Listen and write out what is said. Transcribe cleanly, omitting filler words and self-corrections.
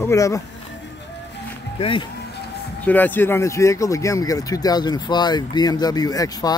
But whatever. Okay. So that's it on this vehicle. Again, we got a 2005 BMW X5.